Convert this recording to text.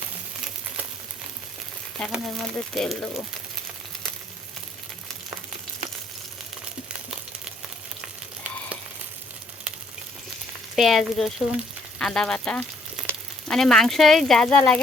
এখন এর মধ্যে তেল দেবো। পেঁয়াজ, রসুন, আদা বাটা, মানে মাংসয় যা যা লাগে।